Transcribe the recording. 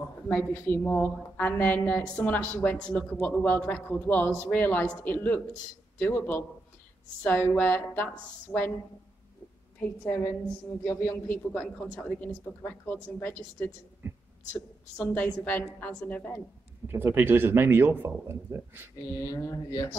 Maybe a few more. And then someone actually went to look at what the world record was, realised it looked doable. So that's when Peter and some of the other young people got in contact with the Guinness Book of Records and registered to Sunday's event as an event. Okay, so Peter, this is mainly your fault then, is it? Yeah, yes.